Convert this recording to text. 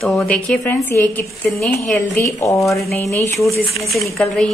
तो देखिए फ्रेंड्स, ये कितने हेल्दी और नई नई शूट्स इसमें से निकल रही।